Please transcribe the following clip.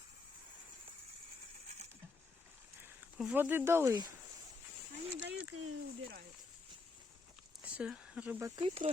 Води дали. Они дают и убирают. Все, рибаки.